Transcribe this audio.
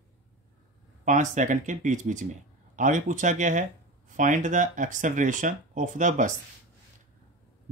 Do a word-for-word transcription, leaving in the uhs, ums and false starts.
पाँच सेकंड के बीच बीच में। आगे पूछा गया है find the acceleration of the bus.